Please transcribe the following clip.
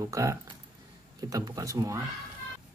Kita buka semua.